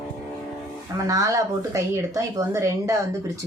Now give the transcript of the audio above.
நம்ம நாலாக போட்டு கை எடுத்தோம். இப்போ வந்து ரெண்டாக வந்து பிரித்து.